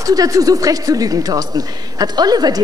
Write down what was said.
Du dazu, so frech zu lügen, Thorsten? Hat Oliver dir